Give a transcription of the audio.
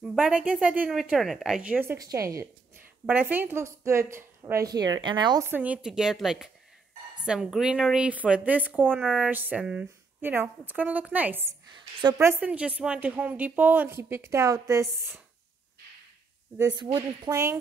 But I guess I didn't return it. I just exchanged it. But I think it looks good right here. And I also need to get like some greenery for these corners, and you know, it's gonna look nice. So Preston just went to Home Depot and he picked out this wooden plank.